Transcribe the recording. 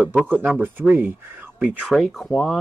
Booklet number 3 will be Tre'Quan